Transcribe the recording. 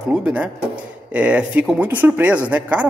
Clube, né? Ficam muito surpresas, né? Cara,